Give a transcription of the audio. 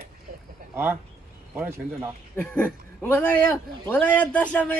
啊，我的钱在哪？我那要到上面。